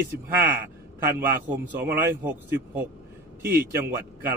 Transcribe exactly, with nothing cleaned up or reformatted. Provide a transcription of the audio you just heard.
สิบห้า ธันวาคม สองพันห้าร้อยหกสิบหก ที่จังหวัดกา